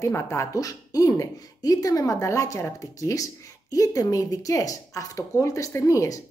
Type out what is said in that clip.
Τους είναι είτε με μανταλάκια ραπτικής, είτε με ειδικές αυτοκόλλητες ταινίες.